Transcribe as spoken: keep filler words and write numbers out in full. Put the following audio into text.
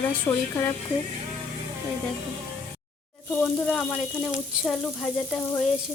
শরীর খারাপ খুব। এই দেখো দেখো বন্ধুরা, আমার এখানে উচ্ছে আলু ভাজাটা হয়ে এসেছে।